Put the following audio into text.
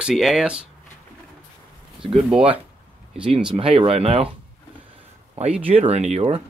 Sexy ass. He's a good boy. He's eating some hay right now. Why are you jittering, Eeyore?